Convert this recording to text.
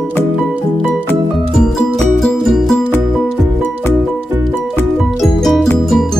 (no speech)